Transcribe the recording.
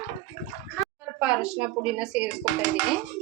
ಸ್ವಲ್ಪ ಅರಶಿನ ಪುಡಿನ ಸೇರಿಸ್ಕೊತಾ ಇದ್ದೀನಿ.